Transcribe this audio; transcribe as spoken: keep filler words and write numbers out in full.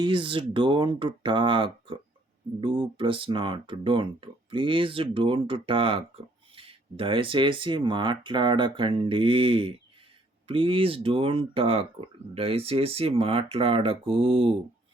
Please don't talk. Do plus not, don't. Please don't talk. దయచేసి మాట్లాడకండి. Please don't talk. దయచేసి మాట్లాడకు.